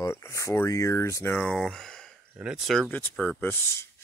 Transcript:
About 4 years now, and it served its purpose.